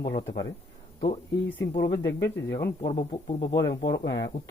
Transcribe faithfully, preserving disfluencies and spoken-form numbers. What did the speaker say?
হতে পারে। তো এই সিম্পলভাবে দেখবে যে যখন পূর্ব পূর্বপদ এবং উত্তর।